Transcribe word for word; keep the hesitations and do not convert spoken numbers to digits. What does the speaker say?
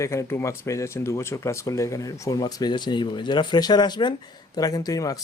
এখানে two marks পেয়ে যাচ্ছেন, দু বছর ক্লাস করলে এখানে ফোর মার্কস পেয়ে যাচ্ছেন। এইভাবে যারা ফ্রেশার আসবেন, তারা কিন্তু এই মার্কস।